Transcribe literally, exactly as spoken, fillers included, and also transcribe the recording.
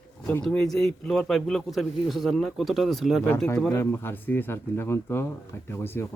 তখন তুমি এই যে এই লোহার পাইপগুলো কোথায় বিক্রি করছো জানো না? কতটা আছে লোহার পাইপটা তোমার? হারছি সাড়ে তিনটা পর্যন্ত কাটটা কইছি।